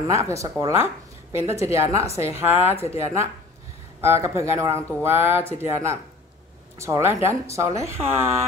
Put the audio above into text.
Anak bisa sekolah, pintar, jadi anak sehat, jadi anak kebanggaan orang tua, jadi anak soleh dan soleha.